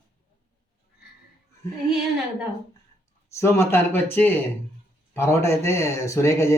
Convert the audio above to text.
ఏం నవ్వుతావు? సో మొత్తానికి వచ్చి పరోటా అయితే సురేఖ.